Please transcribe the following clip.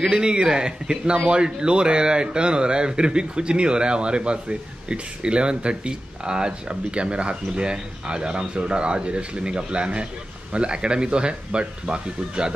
Wicket नहीं गिरा है, इतना बॉल लो रह रहा है, टर्न हो रहा है, फिर भी कुछ नहीं हो रहा है हमारे पास से। It's 11:30। आज अब भी कैमरा हाथ में लिया है, आज आराम से उठा, आज रेस्ट लेने का प्लान है। मतलब एकेडमी तो है बट बाकी कुछ ज़्यादा।